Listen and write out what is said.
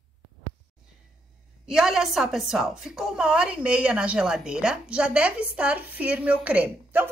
E olha só, pessoal, ficou 1h30 na geladeira, já deve estar firme o creme. Então,